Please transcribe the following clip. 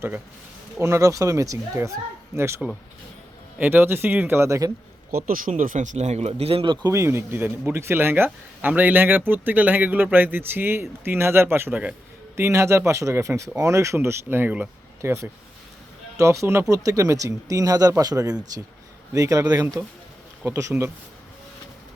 টাকা। ওনাটা সবই ম্যাচিং, ঠিক আছে। নেক্সট হলো এটা হচ্ছে sea green colour, দেখেন কত সুন্দর ফ্রেন্ডস লেহেঙ্গাগুলো, ডিজাইনগুলো খুবই ইউনিক ডিজাইন, বুটিক্সের লেহেঙ্গা। আমরা এই লেহেঙ্গার প্রত্যেকটা লেহেঙ্গাগুলোর প্রাইস দিচ্ছি 3500 টাকায়, 3500 টাকায় ফ্রেন্ডস, অনেক সুন্দর লেহেঙ্গাগুলো, ঠিক আছে। টপস ওনার প্রত্যেকটা ম্যাচিং, 3500 টাকা দিচ্ছি। এই কালারটা দেখেন তো কত সুন্দর।